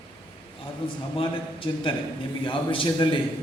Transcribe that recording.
ಅದು ಸಾಮಾನ್ಯ ಚಿಂತನೆ. ನಿಮಗೆ ಯಾವ ವಿಷಯದಲ್ಲಿ.